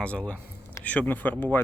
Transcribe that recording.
Щоб не фарбувати.